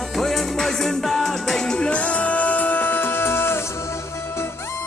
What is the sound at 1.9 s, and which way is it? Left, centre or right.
Music, left.